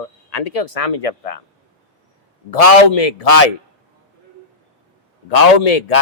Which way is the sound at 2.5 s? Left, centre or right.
Left.